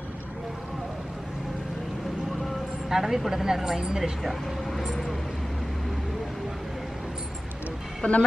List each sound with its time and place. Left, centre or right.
2.9 s a woman's voice: centre
4.2 s speech: centre
8.0 s speech: left